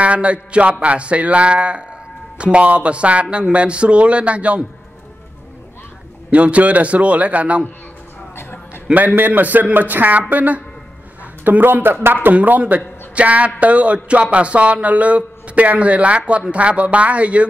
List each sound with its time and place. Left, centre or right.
0.0 s speech: right
6.3 s speech: right
8.4 s a sound: left
8.9 s a man's voice: right